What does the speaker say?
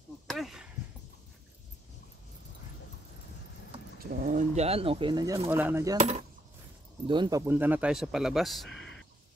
Okay. So dyan, okay na dyan, wala na dyan. Doon, papunta na tayo sa palabas.